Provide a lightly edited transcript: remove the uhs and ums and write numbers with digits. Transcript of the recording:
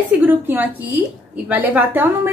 Esse grupinho aqui e vai levar até o número